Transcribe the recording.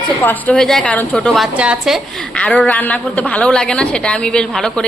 কষ্ট হয়ে যায়, কারণ ছোট বাচ্চা আছে, আরও রান্না করতে ভালোও লাগে না, সেটা আমি বেশ ভালো করে।